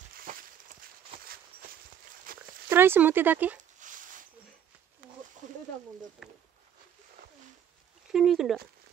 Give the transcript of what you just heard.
Try sa mo tidaki. これだもんだって。 Kini kada.